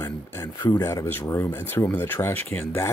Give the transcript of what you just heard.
and food out of his room and threw them in the trash can.